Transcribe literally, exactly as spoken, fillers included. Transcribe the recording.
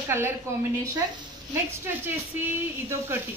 Colour combination. Next వచ్చేసి ఇదొకటి.